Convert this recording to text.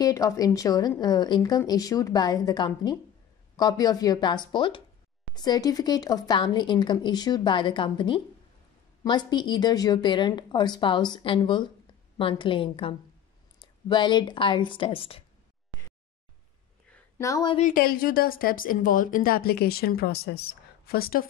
Of insurance income issued by the company, copy of your passport, certificate of family income issued by the company, must be either your parent or spouse annual monthly income, valid IELTS test. Now I will tell you the steps involved in the application process. First of